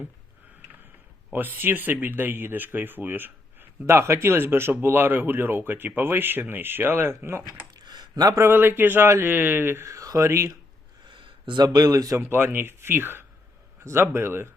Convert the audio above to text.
Ось сів собі, де їдеш, кайфуєш. Да, хотілося б, щоб була регулювання, типа вище, нижче, але, ну, на превеликий жаль, хорі забили в цьому плані фіг. Забили.